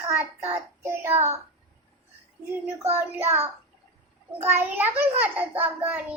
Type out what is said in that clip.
खातात तिला, युनिकॉर्नला, गाईला पण खातात वाघ आणि.